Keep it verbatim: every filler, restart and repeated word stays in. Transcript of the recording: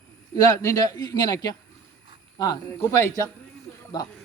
ഇതാ നിന്റെ ഇങ്ങനെ ആക്കിയ. ആ കുപ്പ അയച്ച വാ.